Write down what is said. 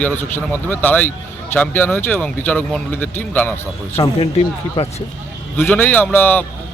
সেকশনের মাধ্যমে তারাই চ্যাম্পিয়ন হয়েছে এবং বিচারক মণ্ডলীদের team runners up হয়েছে। চ্যাম্পিয়ন টিম কি পাচ্ছে? দুজনেই আমরা।